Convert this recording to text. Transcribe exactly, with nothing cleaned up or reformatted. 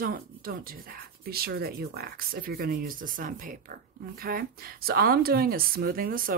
Don't, don't do that. Be sure that you wax if you're gonna use this on paper, okay? So all I'm doing is smoothing this over.